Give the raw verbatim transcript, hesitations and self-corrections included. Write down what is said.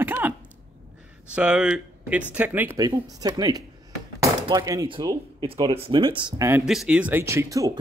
I can't. So it's technique, people. It's technique. Like any tool, it's got its limits, and this is a cheap tool.